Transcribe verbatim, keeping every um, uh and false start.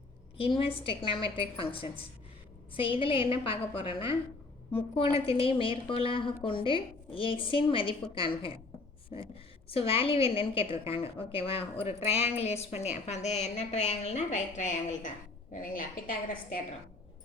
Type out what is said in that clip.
Inverse trigonometric functions. So இதில் என்ன பார்க்க போகிறோன்னா, முக்கோணத்தினை மேற்கோளாக கொண்டு எக்ஸின் மதிப்பு காண்க. ஸோ வேல்யூ என்னன்னு கேட்டிருக்காங்க, ஓகேவா? ஒரு ட்ரையாங்கிள் யூஸ் பண்ணி, அப்போ அது என்ன ட்ரையாங்கிள்னால் ரைட் ட்ரையாங்கிள் தான், சரிங்களா? பித்தாகரஸ் தேற்றம்.